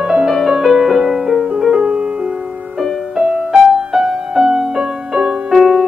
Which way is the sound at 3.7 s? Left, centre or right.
Centre.